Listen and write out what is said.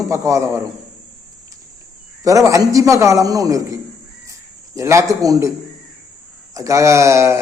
பக்கவாதம் வரும். பிறகு அந்திம காலம்னு ஒன்று இருக்குது, எல்லாத்துக்கும் உண்டு. அதுக்காக.